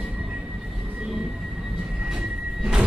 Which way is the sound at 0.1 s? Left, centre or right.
Right.